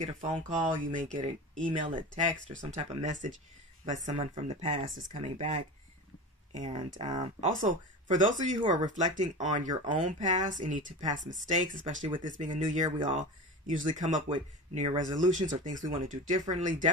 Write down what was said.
Get a phone call, you may get an email, a text, or some type of message, but someone from the past is coming back. And also, for those of you who are reflecting on your own past, any past mistakes, especially with this being a new year, we all usually come up with New Year resolutions or things we want to do differently.